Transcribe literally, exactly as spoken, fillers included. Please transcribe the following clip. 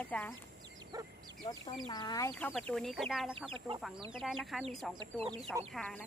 จะ รดต้นไม้เข้าประตูนี้ก็ได้แล้วเข้าประตูฝั่งนู้นก็ได้นะคะ มีสองประตูมีสองทางนะ